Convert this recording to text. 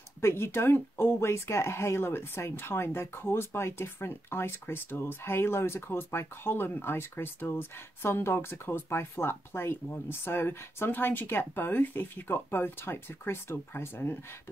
But you don't always get a halo at the same time. They're caused by different ice crystals. Halos are caused by column ice crystals. Sundogs are caused by flat plate ones. So sometimes you get both if you've got both types of crystal present, but